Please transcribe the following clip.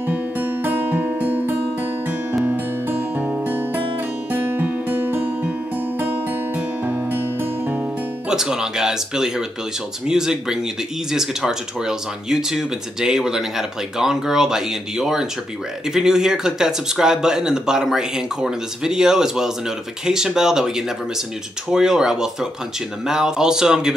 What's going on, guys? Billy here with Billy Schultz Music, bringing you the easiest guitar tutorials on YouTube, and today we're learning how to play Gone Girl by Iann Dior and Trippie Redd. If you're new here, click that subscribe button in the bottom right hand corner of this video, as well as the notification bell, that way you never miss a new tutorial, or I will throat punch you in the mouth. Also, I'm giving